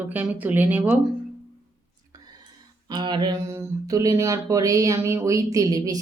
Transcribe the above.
ওকে আমি তুলে নেব। আর তুলে নেওয়ার পরেই আমি ওই তেলে বেশি।